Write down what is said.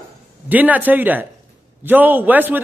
Did not tell you that. Yo, Westwood.